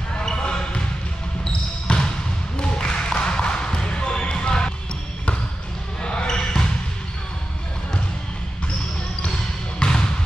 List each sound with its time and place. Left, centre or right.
0.2 s basketball bounce: centre
6.0 s basketball bounce: left
9.8 s basketball bounce: centre